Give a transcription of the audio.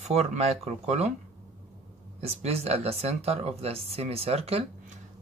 4 microcoulomb is placed at the center of the semicircle.